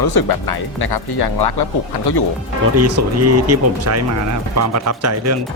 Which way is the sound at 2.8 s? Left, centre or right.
Right.